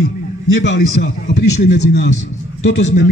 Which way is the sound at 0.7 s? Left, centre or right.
Left.